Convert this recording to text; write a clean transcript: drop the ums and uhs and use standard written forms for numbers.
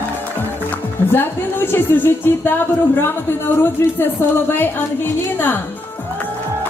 За активну участь у житті табору грамотою нагороджується Соловей Ангеліна.